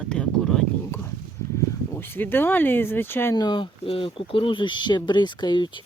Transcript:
Акуратненько. Ось, в ідеалі, звичайно, кукурузу ще бризкають.